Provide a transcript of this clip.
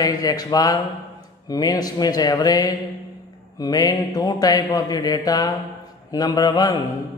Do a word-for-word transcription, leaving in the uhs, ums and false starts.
Is x bar, means means average. Main two type of the data. Number one.